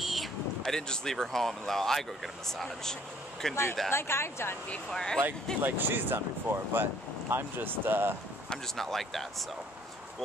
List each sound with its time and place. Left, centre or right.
0.0 s thunder: centre
0.6 s speech: centre
3.9 s speech: left
4.9 s speech: centre
5.6 s speech: right
8.7 s speech: centre